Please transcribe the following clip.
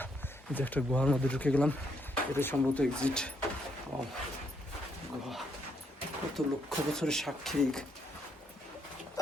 এই যে একটা গুহার মধ্যে ঢুকে গেলাম, এটা সম্ভবত এক্সিট। গুহা কত লক্ষ বছরের সাক্ষী।